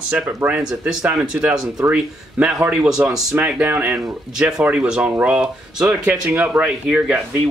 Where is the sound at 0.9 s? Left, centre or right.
Centre.